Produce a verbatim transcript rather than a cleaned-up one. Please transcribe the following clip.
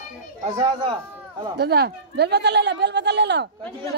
ଆସ ଆସ। ଦାଦା, ବେଲପତ୍ର ले लो, बेलपत्र ले लो।